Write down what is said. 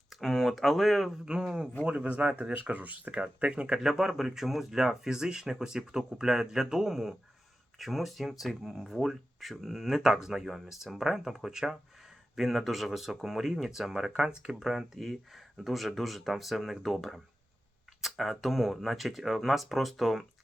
От, але, ну, Воль, ви знаєте, я ж кажу, що така техніка для барберів, чомусь для фізичних осіб, хто купляє для дому, чомусь їм цей Воль не так знайомі з цим брендом, хоча він на дуже високому рівні, це американський бренд і дуже-дуже там все в них добре. Тому, значить, в нас просто.